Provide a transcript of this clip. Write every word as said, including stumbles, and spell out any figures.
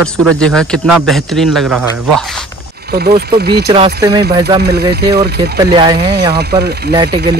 सूरज देखा कितना बेहतरीन लग रहा है, वाह। तो दोस्तों बीच रास्ते में भाई साहब मिल गए थे और खेत पर ले आए हैं यहाँ पर लाइटें के लिए।